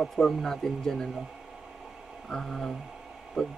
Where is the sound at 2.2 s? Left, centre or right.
Centre.